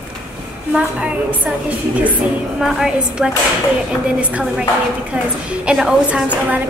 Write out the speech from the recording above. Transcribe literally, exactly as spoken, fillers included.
My art, so if you can see, my art is black right here and then it's color right here because in the old times a lot of